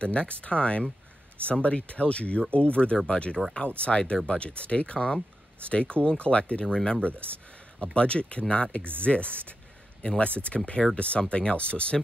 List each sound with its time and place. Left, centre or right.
0.0 s speech: left